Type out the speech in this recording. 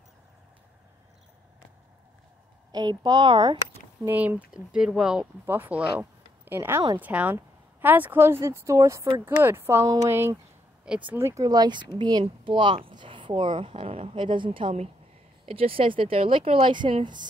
A bar named Bidwell Buffalo in Allentown has closed its doors for good following its liquor license being blocked for, I don't know, it doesn't tell me. It just says that their liquor license